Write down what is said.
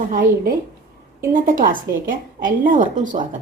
സഹായിയുടെ ഇന്നത്തെ ക്ലാസ്സിലേക്ക് എല്ലാവർക്കും സ്വാഗതം.